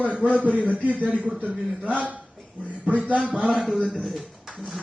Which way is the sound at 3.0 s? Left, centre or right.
Right.